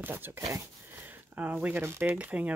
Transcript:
But that's okay. We got a big thing